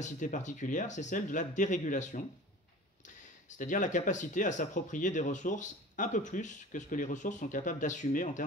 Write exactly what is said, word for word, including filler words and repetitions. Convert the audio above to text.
Particulière, c'est celle de la dérégulation, c'est-à-dire la capacité à s'approprier des ressources un peu plus que ce que les ressources sont capables d'assumer en termes.